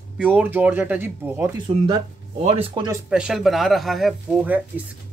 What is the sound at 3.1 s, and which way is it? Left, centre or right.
Speech, centre.